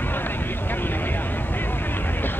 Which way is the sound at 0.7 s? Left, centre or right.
Left.